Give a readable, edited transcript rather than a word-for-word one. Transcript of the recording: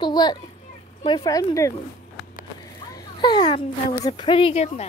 To let my friend in. That was a pretty good nap.